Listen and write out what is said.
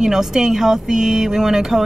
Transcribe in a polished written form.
Staying healthy. We want to